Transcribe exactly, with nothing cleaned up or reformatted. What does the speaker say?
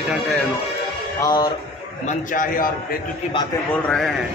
है और मनचाही और बेतुकी बातें बोल रहे हैं।